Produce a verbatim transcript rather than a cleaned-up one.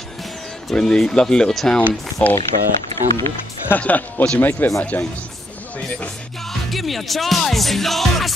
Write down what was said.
We're in the lovely little town of uh, Amble. What do you make of it, Matt James? Scenic. Give me a choice.